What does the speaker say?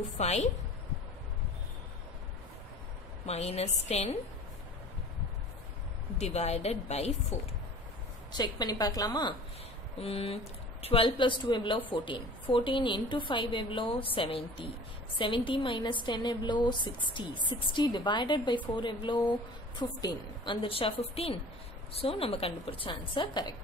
5 minus 10 divided by 4. Check பண்ணி பார்க்கலாமா? 12 plus 2 எவ்வளோ? 14. 14 into 5 எவ்வளோ? 70. 70 minus 10 எவ்வளோ? 60. 60 divided by 4 எவ்வளோ? 15. வந்துருச்சா 15? ஸோ நம்ம கண்டுபிடிச்ச ஆன்சர் கரெக்ட்.